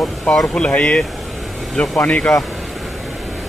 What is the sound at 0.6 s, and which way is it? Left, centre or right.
Speech, left.